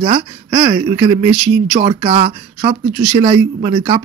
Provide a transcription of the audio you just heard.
হ্যাঁ, এখানে মেশিন, চরকা সব কিছু সেলাই মানে।